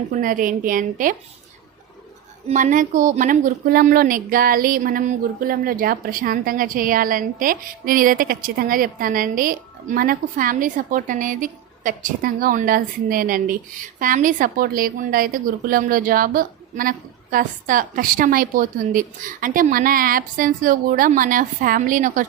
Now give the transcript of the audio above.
అనుకున్నారు ఏంటి అంటే, మనం గురుకులంలో నెగ్గాలి, మనం గురుకులంలో జాబ్ ప్రశాంతంగా చేయాలంటే నేను ఇదైతే ఖచ్చితంగా చెప్తానండి, మనకు ఫ్యామిలీ సపోర్ట్ అనేది ఖచ్చితంగా ఉండాల్సిందేనండి. ఫ్యామిలీ సపోర్ట్ లేకుండా అయితే గురుకులంలో జాబ్ మనకు కాస్త కష్టమైపోతుంది. అంటే మన యాబ్సెన్స్లో కూడా మన ఫ్యామిలీని ఒకరు.